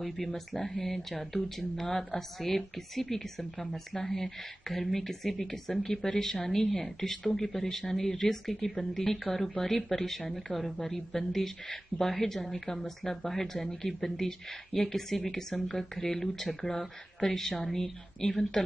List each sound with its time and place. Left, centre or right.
0.5 s speech: centre